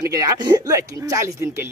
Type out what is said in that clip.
गया, लेकिन 40 दिन के लिए।